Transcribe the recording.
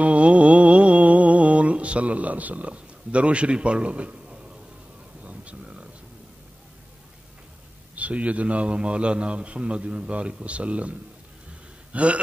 रसूल सल्लल्लाहु अलैहि वसल्लम। दरूद शरीफ पढ़ लो भाई। सय्यदना व मौलाना मुहम्मद मुबारक वसल्लम।